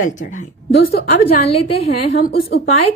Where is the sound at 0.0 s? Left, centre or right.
Left.